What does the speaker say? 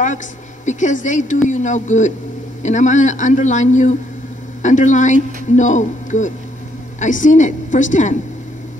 Drugs, because they do you no good. And I'm going to underline no good. I seen it firsthand.